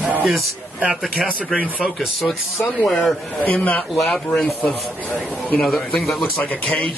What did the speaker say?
Is at the Cassegrain focus. So it's somewhere in that labyrinth of, you know, the thing that looks like a cage.